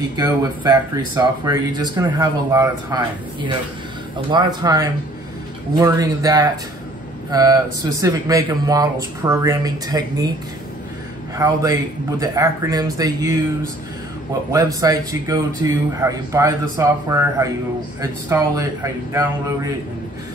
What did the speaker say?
You go with factory software, you're just going to have a lot of time, you know, a lot of time learning that specific make and models programming technique, how they, with the acronyms they use, what websites you go to, how you buy the software, how you install it, how you download it, and